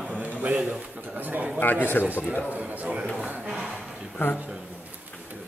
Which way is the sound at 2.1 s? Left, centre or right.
Right.